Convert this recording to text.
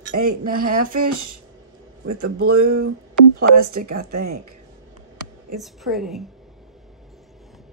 8.5-ish with the blue plastic, I think. It's pretty.